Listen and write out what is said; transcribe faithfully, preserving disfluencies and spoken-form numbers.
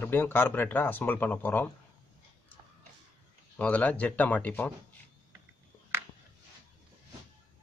மறுபடியும் கார்பரேட்டரை அசம்பிள் பண்ண போகிறோம். முதல்ல ஜெட்டை மாட்டிப்போம்.